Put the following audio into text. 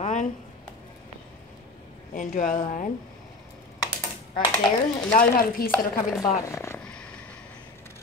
Line and draw a line right there, and now you have a piece that'll cover the bottom.